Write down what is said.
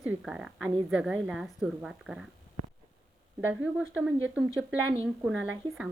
स्वीकारा आणि जगायला सुरुवात करा. दहावी गोष्ट म्हणजे तुमचे प्लॅनिंग कुणालाही सांगू.